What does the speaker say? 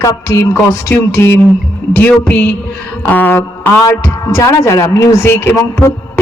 Makeup team, costume team, DOP, art, যারা যারা music এবং প্রত্যেক।